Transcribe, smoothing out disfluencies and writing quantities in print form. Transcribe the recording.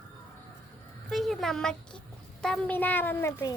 നമുക്ക് കുത്തമ്പിനാറെന്ന പേര്.